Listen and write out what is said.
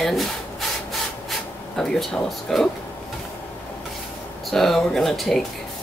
End of your telescope. So we're going to take